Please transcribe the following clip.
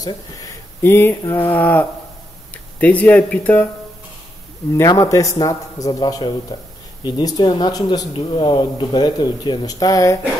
се. И тези IP-та нямат SNAT зад вашия рутер. Единственият начин да се доберете до тия неща е